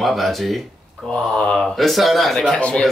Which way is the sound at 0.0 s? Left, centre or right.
Centre.